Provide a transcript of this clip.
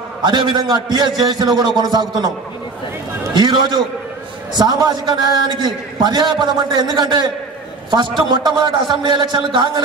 అదేవిధంగా టీఎస్జేఏసీలో కూడా కొనసాగుతున్నాం. ఈరోజు సామాజిక న్యాయానికి పర్యాయపదం అంటే, ఎందుకంటే ఫస్ట్ మొట్టమొదటి అసెంబ్లీ ఎలక్షన్లు కాగానే.